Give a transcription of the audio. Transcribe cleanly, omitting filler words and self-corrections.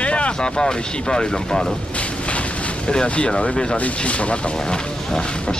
3包哩，4包哩，2包咯。彼个四人若欲买啥，你凊彩较动来吼。啊。